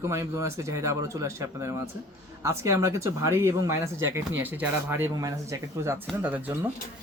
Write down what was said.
আমি আজকে জাহিদ আবারও চলে আসছি আপনাদের মাঝে। আজকে আমরা কিছু ভারী এবং মাইনাসের জ্যাকেট নিয়ে আসি। যারা ভারী এবং মাইনাসের জ্যাকেটগুলো যাচ্ছিলেন তাদের জন্য।